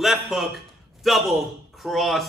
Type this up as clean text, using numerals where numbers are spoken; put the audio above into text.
Left hook, double cross.